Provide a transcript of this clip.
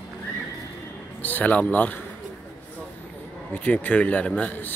Selamlar. Bütün köylülerime.